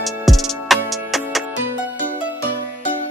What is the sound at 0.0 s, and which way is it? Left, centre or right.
Music, centre.